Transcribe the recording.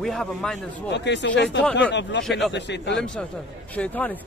We have a mind as well. Okay, so what's the point of locking up the shaitan? Let me say something. Shaitan is